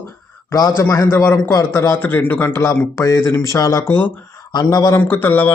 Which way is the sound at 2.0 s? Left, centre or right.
Left.